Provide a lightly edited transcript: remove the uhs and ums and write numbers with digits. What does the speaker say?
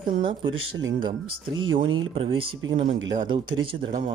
പുരുഷലിംഗം സ്ത്രീ യോനിയിൽ പ്രവേശിപ്പിക്കണമെങ്കിൽ അത് ഉദ്ധരിച്ച് ദൃഢമാ.